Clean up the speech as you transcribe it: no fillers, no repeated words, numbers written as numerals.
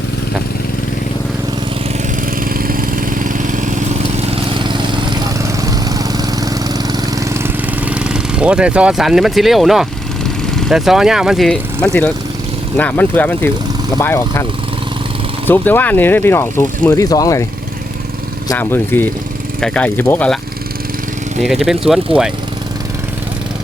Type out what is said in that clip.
ครับ โอ้แต่ซอสันนี่มันสิเร็วเนาะ แต่ซอยาวมันสิ น้ำมันเผื่อมันสิระบายออกทัน สูบแต่ว่านี่พี่น้องสูบมือที่สองเลยนี่ น้ำพึ่งที่ใกล้ๆที่บกแล้วละ นี่ก็จะเป็นสวนกล้วย